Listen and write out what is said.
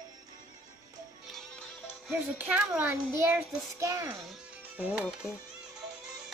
There's a camera and there's the scan. Oh, okay.